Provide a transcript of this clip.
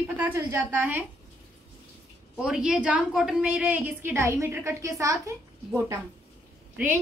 पता चल जाता है। और ये जाम कॉटन में ही रहेगी, इसकी 2.5 मीटर कट के साथ बॉटम। रेंज।